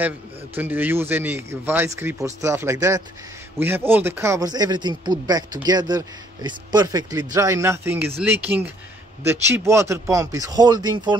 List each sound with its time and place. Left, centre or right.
0.6 s a man's voice: centre